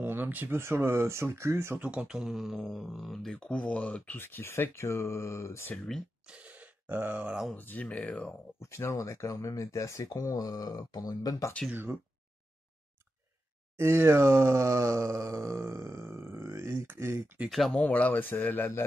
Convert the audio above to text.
On est un petit peu sur le cul, surtout quand on découvre tout ce qui fait que c'est lui. Voilà, on se dit, mais au final, on a quand même été assez con pendant une bonne partie du jeu. Et clairement, voilà, ouais, c'est la